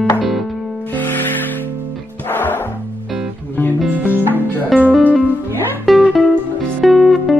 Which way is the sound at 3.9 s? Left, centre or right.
Right.